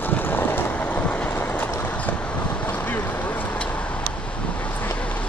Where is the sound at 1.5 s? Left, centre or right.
Left.